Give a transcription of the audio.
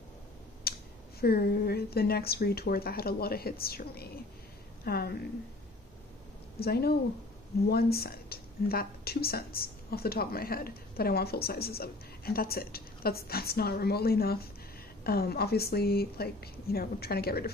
For the next retour that had a lot of hits for me, because I know 1 scent and that 2 scents off the top of my head that I want full sizes of, and that's it. That's not remotely enough. Obviously, like, you know, trying to get rid of